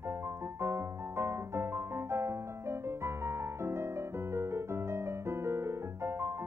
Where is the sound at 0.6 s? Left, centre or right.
Right.